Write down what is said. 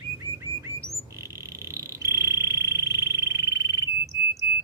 (no speech)